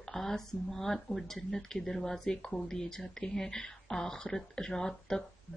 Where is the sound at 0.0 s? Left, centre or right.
Centre.